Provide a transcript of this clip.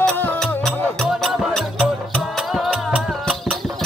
போன வரம் கொடுப்பான்.